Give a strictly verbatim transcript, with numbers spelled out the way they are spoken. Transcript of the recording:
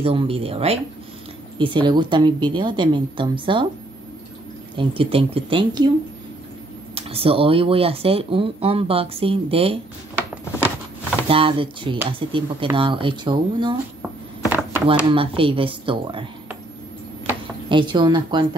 Un video, right? Y si les gustan mis videos, denme un thumbs up. Thank you, thank you, thank you. So, hoy voy a hacer un unboxing de Dollar Tree. Hace tiempo que no he hecho uno. One of my favorite store. He hecho unas cuantas.